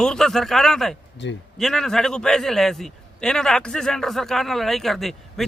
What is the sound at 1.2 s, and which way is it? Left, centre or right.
Speech, left.